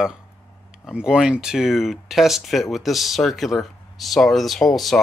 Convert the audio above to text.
I'm going to test fit with this circular saw, or this hole saw.